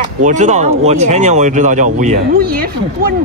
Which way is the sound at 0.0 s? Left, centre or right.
Centre.